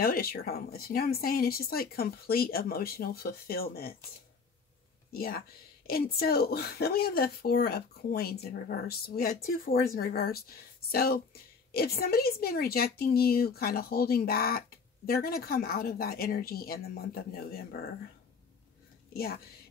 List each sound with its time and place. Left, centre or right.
0.0 s speech: left
5.1 s speech: left